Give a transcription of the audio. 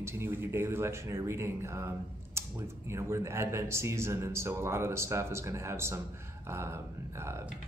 Continue with your daily lectionary reading. We're in the Advent season, and so a lot of the stuff is going to have some